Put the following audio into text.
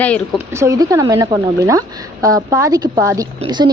இருக்கும். ஸோ இதுக்கு நம்ம என்ன பண்ணோம் அப்படின்னா பாதிக்கு பாதி. ஸோ.